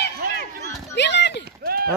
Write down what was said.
Milane!